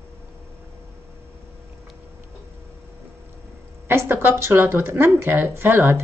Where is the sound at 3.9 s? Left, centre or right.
Right.